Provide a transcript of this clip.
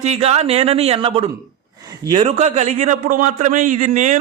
నేనని ఎన్నబడును. ఎరుక కలిగినప్పుడు మాత్రమే ఇది నేను.